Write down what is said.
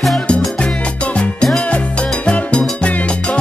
El gustico, ese es el gustico.